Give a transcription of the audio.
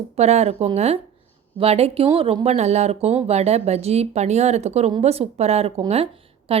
சூப்பராக இருக்குங்க. வடைக்கும் ரொம்ப நல்லாயிருக்கும். வடை, பஜ்ஜி, பணியாரத்துக்கும் ரொம்ப சூப்பராக இருக்குங்க.